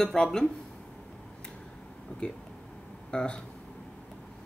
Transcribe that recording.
The problem. Okay.